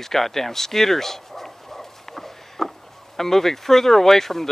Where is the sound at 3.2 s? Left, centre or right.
Centre.